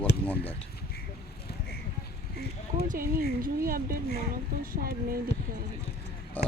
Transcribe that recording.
Working on that. Coach, any injury update? Monotosh शायद नहीं दिख रहे हैं।